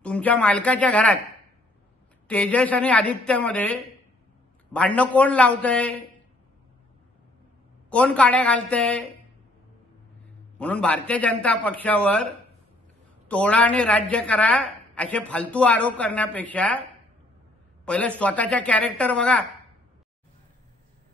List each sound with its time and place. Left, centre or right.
0.0 s a woman's voice: centre
2.2 s a woman's voice: centre
4.7 s a woman's voice: centre
7.9 s a woman's voice: centre
10.6 s a woman's voice: centre
13.3 s a woman's voice: centre
17.8 s a woman's voice: centre